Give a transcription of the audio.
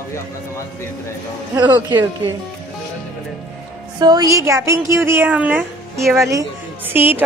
अपना सामान सेफ रहेगा। Okay okay. सो ये गैपिंग क्यों दी है हमने, ये वाली सीट?